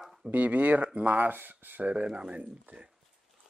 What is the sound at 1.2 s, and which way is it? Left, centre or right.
Speech, right.